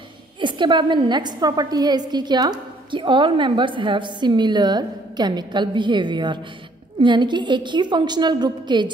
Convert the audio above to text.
इसके बाद में नेक्स्ट प्रॉपर्टी है इसकी क्या कि all members have similar chemical behaviour, यानी कि एक ही फंक्शनल ग्रुप के।